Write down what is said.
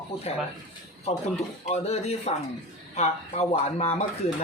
พูดแทนขอบคุณทุกออเดอร์ที่สั่งปลาหวานมาเมื่อคืน.